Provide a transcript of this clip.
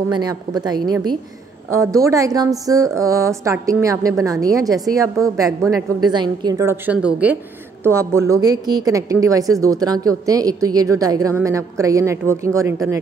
मैंने आपको बताई नहीं अभी। दो डायग्राम्स स्टार्टिंग में आपने बनानी है। जैसे ही आप backbone network design की इंट्रोडक्शन दोगे तो आप बोलोगे कि कनेक्टिंग डिवाइसेस दो तरह के होते हैं। एक तो ये जो डायग्राम है मैंने आपको कराई है नेटवर्किंग और इंटरनेट।